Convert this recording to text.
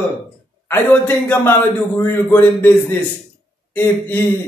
I don't think a man will do real good in business if he